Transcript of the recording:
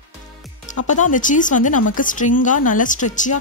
அப்போ தான் அந்த சீஸ் வந்து நமக்கு ஸ்ட்ரிங்காக நல்லா ஸ்ட்ரெச்சியாக